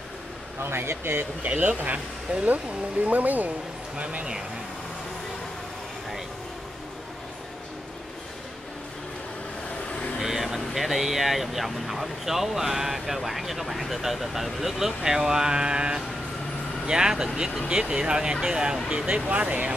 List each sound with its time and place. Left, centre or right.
0.7 s speech: right
1.4 s speech: right
3.9 s speech: right
10.1 s speech: centre; by 19.7 s right